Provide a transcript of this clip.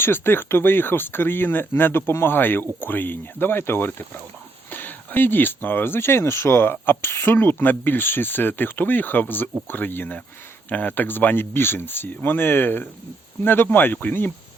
Більшість тих, хто виїхав з країни, не допомагає Україні. Давайте говорити правду. І дійсно, звичайно, що абсолютна більшість тих, хто виїхав з України, так звані біженці, вони не допомагають Україні. Їм